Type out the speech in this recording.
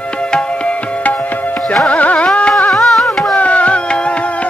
Shyama.